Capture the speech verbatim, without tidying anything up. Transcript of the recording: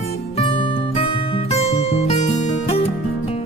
(no speech)